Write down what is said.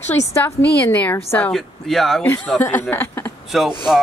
Actually stuff me in there, so. Yeah, I will stuff you in there. So.